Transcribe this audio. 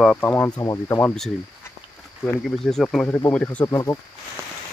তামান চাম আজি, তামান বিচাৰিম। তো এনেকৈ বিচাৰি আছোঁ, আপোনালোকে থাকিব, মই দেখাইছোঁ আপোনালোকক।